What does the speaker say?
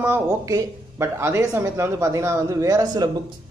Okay, but அதே சமயத்தில் வந்து பார்த்தீங்கன்னா வந்து வேறு சில புக்ஸ்.